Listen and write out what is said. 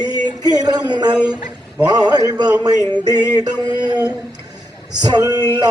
சீக்கிரம் நல் வாழ்வமைந்திடும். சொல்ல.